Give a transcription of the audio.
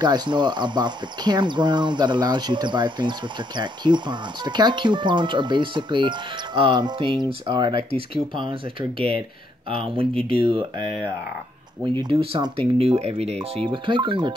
Guys know about the campground that allows you to buy things with your cat coupons. The cat coupons are basically things are like these coupons that you get when you do something new every day. So you would click on your